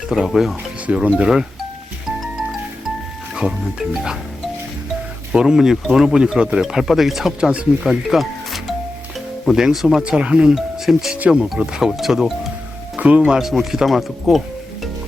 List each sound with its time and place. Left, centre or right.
0.3 s speech: centre
3.3 s speech: centre
5.3 s speech: centre
8.1 s music: centre
9.5 s speech: centre
10.0 s speech: centre
13.0 s speech: centre